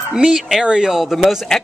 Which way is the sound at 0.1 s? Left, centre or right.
Centre.